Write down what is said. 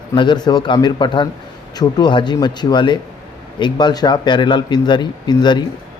नगरसेवक आमिर पठाण, छोटू हाजी मच्छीवाले, इक्बाल शाह, प्यारेलाल पिंजारी, पिंजारी.